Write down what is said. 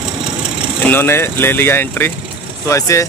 इन्होंने ले लिया एंट्री। तो ऐसे।